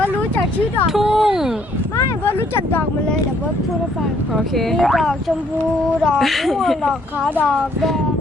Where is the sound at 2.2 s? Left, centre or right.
Left.